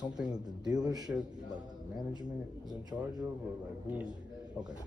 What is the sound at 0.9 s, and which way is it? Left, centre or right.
Speech, centre.